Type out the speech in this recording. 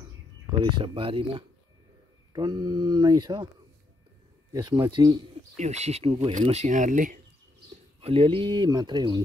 करेसा बारीमा टन्नै छ। यसमा चाहिँ यो सिस्नुको हेर्नुहोस् यहाँहरूले, अलिअलि मात्रै हुन्छ।